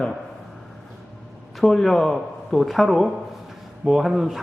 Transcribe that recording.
초월역 또 차로 뭐 한